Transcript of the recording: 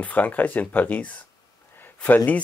Frankreich, in Paris, verließ.